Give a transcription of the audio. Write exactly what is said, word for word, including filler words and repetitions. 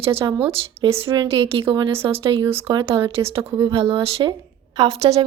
চা চামচ। রেস্টুরেন্টে এই কিকোমানের সসটা ইউজ করে, তাহলে টেস্টটা খুবই ভালো আসে। হাফ চা চামচ।